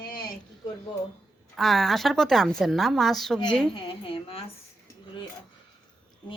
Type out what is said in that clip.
হ্যাঁ, কি করব? আসার পথে আনছেন না মাছ সবজি? হ্যাঁ হ্যাঁ, মাছ।